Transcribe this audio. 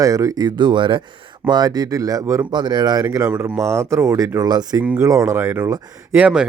Tyre ഇതുവരെ മാറ്റിയിട്ടില്ല. വെറും 17,000 kilometre മാത്രം ഓടിയിട്ടുള്ള സിംഗിൾ ഓണറായിട്ടുള്ള യമഹ.